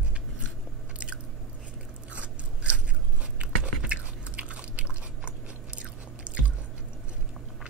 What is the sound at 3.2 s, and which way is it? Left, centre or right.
Chewing, right.